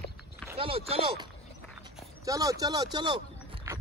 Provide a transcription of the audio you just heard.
चलो चलो चलो चलो चलो।